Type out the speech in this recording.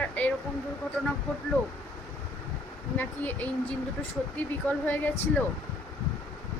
এরকম দুর্ঘটনা ঘটলো, নাকি ইঞ্জিন দুটো সত্যি বিকল হয়ে গেছিলো?